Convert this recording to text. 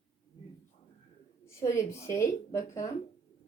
Şöyle bir şey. Bakın.